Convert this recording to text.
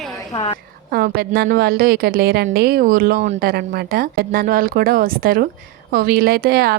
పెద్దనాన్న వాళ్ళు ఇక్కడ లేరండి, ఊర్లో ఉంటారనమాట. పెద్దనాన్న వాళ్ళు కూడా వస్తారు. వీలైతే ఆ.